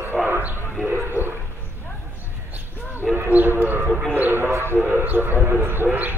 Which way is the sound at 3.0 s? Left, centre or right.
Centre.